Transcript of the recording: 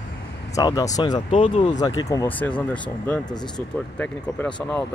Saudações a todos, aqui com vocês Anderson Dantas, instrutor técnico operacional da